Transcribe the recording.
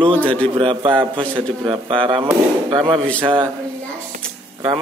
Jadi berapa, Bos jadi berapa? Rama bisa.